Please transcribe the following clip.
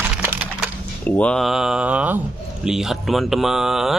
Wow, lihat teman-teman.